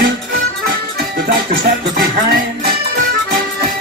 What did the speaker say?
The doctor stepped behind.